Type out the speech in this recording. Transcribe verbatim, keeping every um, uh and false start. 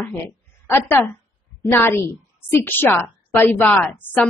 है। अतः नारी शिक्षा, परिवार,